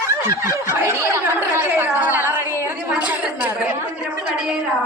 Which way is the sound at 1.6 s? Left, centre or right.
Right.